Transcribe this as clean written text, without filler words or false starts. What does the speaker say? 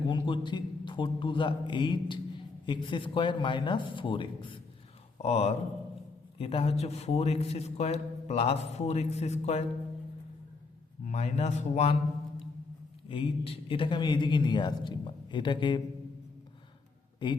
গুণ করছি, four two za eight x square minus four x, or এটা হচ্ছে four x square plus four x square minus one eight। এটাকে আমি এদিকে নিয়ে আসছি, এটাকে।